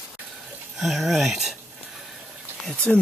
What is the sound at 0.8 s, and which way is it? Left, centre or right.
Speech, centre.